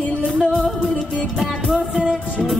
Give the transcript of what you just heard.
Illinois with a big black horse and a